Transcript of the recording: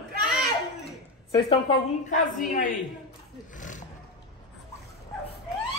Vocês estão com algum casinho aí.